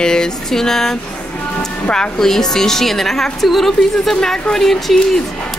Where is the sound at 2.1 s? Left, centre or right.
Centre.